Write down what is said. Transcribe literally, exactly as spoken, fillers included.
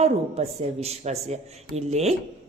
ರೂಪಸ್ಯ ವಿಶ್ವಸ್ಯ. ಇಲ್ಲಿ.